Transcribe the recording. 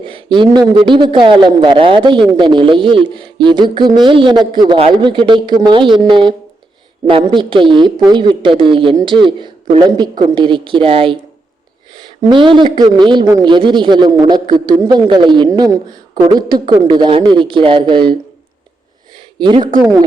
இன்னும் விடிவு காலம் வராத இந்த நிலையில் இதுக்கு மேல் எனக்கு வாழ்வு கிடைக்குமா என்ன? நம்பிக்கையே போய்விட்டது என்று புலம்பிக் கொண்டிருக்கிறாய். மேலுக்கு மேல் உன் எதிரிகளும் உனக்கு துன்பங்களை இன்னும் கொடுத்து கொண்டுதான் இருக்கிறார்கள். இருக்கும்.